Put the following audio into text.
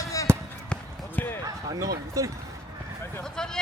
안 넘어가. 쏘리.